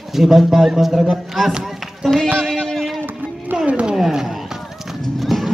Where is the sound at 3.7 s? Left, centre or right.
Right.